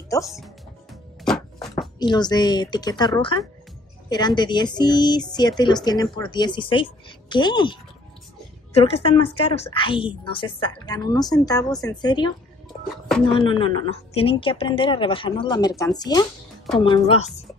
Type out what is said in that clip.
Y los de etiqueta roja eran de 17 y los tienen por 16. ¿Qué? Creo que están más caros. Ay, no se salgan unos centavos, ¿en serio? No, no, no, no, no. Tienen que aprender a rebajarnos la mercancía como en Ross.